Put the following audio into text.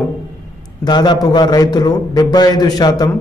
దాదాపుగా రైతులు 75%